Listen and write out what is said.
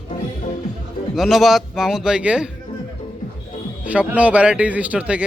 ধন্যবাদ মাহমুদ ভাইকে স্বপ্ন ভ্যারাইটিস স্টোর থেকে।